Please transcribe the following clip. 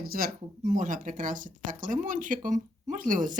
Зверху можна прикрасити так лимончиком, можливо,